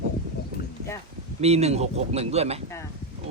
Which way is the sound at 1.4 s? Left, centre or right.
Centre.